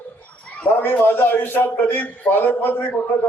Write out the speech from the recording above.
ना मी माझ्या आयुष्यात कधी पालकमंत्री कुठलं.